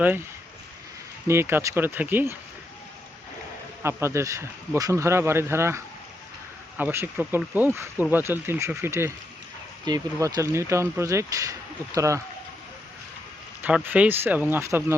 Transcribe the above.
নিয়ে কাজ করে থাকি। আপনাদের বসুন্ধরা বারিধারা আবাসিক প্রকল্প পূর্বাচল 300 ফিটে যে Purbachal new town project, Uttara third phase এবং আফতাবনগর।